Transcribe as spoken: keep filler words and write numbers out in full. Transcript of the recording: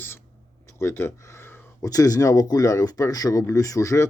Слухайте, оце зняв окуляри. Вперше роблю сюжет.